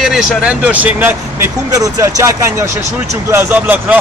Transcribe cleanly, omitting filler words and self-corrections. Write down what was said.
Kérés a rendőrségnek, még hungarocell csákánnyal se sújtsunk le az ablakra.